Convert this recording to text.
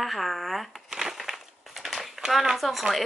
นะคะ ก็น้องส่งของ